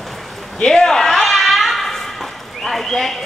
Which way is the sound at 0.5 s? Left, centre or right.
Centre.